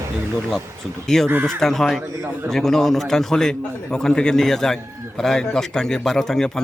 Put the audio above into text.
এগুলোর লাভ শুধু। বিয়ের অনুষ্ঠান হয়, যে কোনো অনুষ্ঠান হলে ওখান থেকে নিয়ে যায়, প্রায় 10 টাঙ্গে 12 টাঙ্গে।